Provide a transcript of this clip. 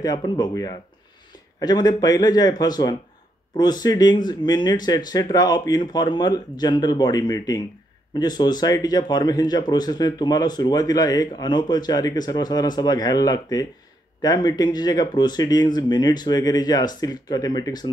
ते आपण बघूयात. याच्यामध्ये पहिलं जे आहे, first one, proceedings, minutes, etcetera of informal general body meeting. म्हणजे सोसायटीच्या फॉर्मेशनच्या प्रोसेसमध्ये तुम्हाला सुरुवातीला एक अनौपचारिक सर्वसाधारण सभा घ्यायला लागते. त्या मीटिंगचे जे काय प्रोसिडिंग्ज, मिनिट्स वगैरे जे असतील किंवा त्या मीटिंग.